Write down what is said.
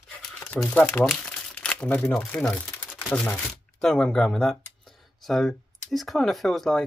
So we grabbed one, or maybe not, who knows, doesn't matter. Don't know where I'm going with that. So this kind of feels like